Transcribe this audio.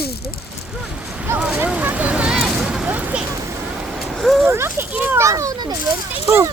이렇게 일자로 오는데 얘는 땡겨.